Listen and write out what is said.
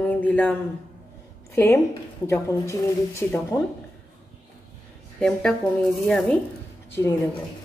দিলাম ফ্লেম, যখন চিনি দিচ্ছি তখন ফ্লেমটা কমিয়ে দিয়ে আমি চিনি দেবো।